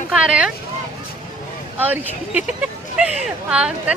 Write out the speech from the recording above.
खा रहे हैं और हाँ।